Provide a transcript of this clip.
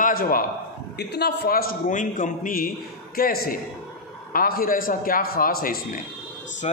लाजवाब, इतना fast growing company कैसे, आखिर ऐसा क्या खास है इसमें? सर।